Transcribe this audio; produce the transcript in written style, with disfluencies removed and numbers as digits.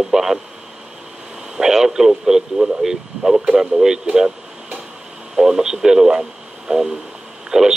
U baahan waxyaabo kale oo kala duwan ay qaban karaanna way jiraan oo nafsadeeda aan kala.